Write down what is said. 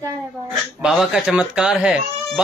बाबा का चमत्कार है।